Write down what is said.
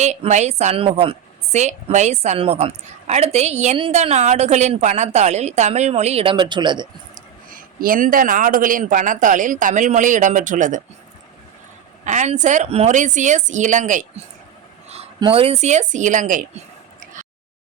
வை சண்முகம். சே வை சண்முகம். அடுத்து, எந்த நாடுகளின் பணத்தாளில் தமிழ் மொழி இடம்பெற்றுள்ளது? எந்த நாடுகளின் பணத்தாளில் தமிழ் மொழி இடம்பெற்றுள்ளது? Answer Mauritius, Ilangai. Mauritius, Ilangai.